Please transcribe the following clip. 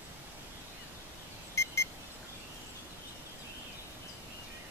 (no speech)